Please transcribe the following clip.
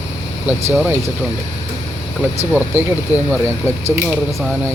Clutch cover അയച്ചിട്ടുണ്ട്. Clutch പുറത്തേക്ക് എടുത്ത് കഴിയുമ്പോൾ അറിയാം, ക്ലച്ച് എന്ന് പറയുന്ന സാധനം.